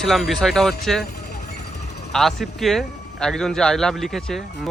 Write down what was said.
ছিলাম বিষয়টা হচ্ছে আসিফকে একজন যে I love লিখেছে।